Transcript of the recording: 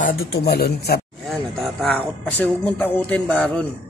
Tumalon. Ayan, natatakot pa siya. Huwag mong takutin, Baron.